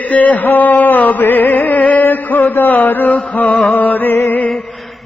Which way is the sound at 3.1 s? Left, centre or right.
Left.